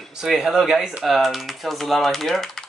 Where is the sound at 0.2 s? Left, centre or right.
Centre.